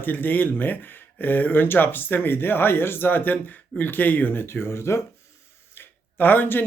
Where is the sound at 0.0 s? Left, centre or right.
Left.